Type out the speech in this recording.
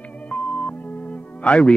I